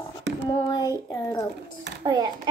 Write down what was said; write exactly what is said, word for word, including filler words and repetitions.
Mooi rood. Oh ja.